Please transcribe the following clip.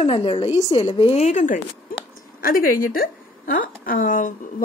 അല്ലേ ഉള്ളൂ, ഈസി അല്ലേ, വേഗം കഴിയും. അത് കഴിഞ്ഞിട്ട് ആ.